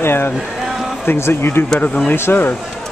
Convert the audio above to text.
And things that you do better than Lisa? Or?